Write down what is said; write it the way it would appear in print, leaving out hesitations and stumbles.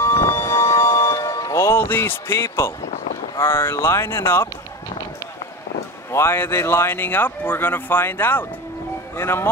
All these people are lining up. Why are they lining up? We're going to find out in a moment.